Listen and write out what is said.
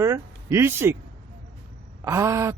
일식. 아.